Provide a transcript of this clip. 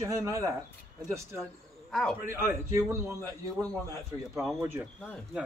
Your hand like that and just. Ow! Oh, you wouldn't want that. You wouldn't want that through your palm, would you? No. No.